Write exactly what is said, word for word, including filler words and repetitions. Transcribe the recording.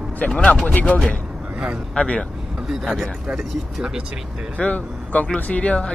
Saya nampak tiga orang. Habis dah. Habis Habis tak ada, dah. Tak ada cerita. Habis cerita. So, konklusi dia.